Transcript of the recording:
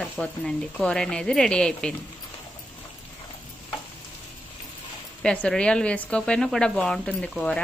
సరిపోతుందండి. కూర అనేది రెడీ అయిపోయింది. పెసరొడియాలు వేసుకోకపోయినా కూడా బాగుంటుంది కూర.